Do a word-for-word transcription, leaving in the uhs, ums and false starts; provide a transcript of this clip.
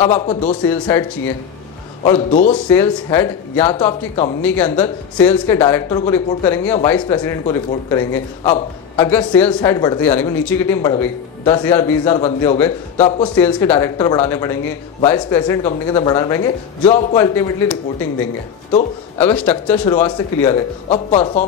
अब आपको दो सेल्स हेड चाहिए और दो सेल्स हेड या तो आपकी कंपनी के अंदर सेल्स के डायरेक्टर को रिपोर्ट करेंगे या वाइस प्रेसिडेंट को रिपोर्ट करेंगे। अब अगर सेल्स हेड बढ़ते यानी कि नीचे की टीम बढ़ गई, दस हज़ार बीस हज़ार बंदे हो गए, तो आपको सेल्स के डायरेक्टर बढ़ाने पड़ेंगे, vice president company के अंदर बढ़ाने पड़ेंगे, जो आपको अल्टीमेटली रिपोर्टिंग देंगे। तो अगर स्ट्रक्चर शुरुआत से क्लियर है और परफॉर्म।